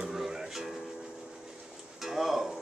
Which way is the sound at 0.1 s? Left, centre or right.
Centre.